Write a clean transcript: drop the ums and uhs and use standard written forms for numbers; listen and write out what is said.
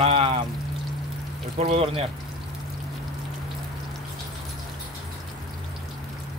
El polvo de hornear.